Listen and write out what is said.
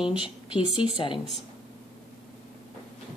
Change PC settings.